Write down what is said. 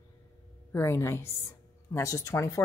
Very nice. And that's just 24.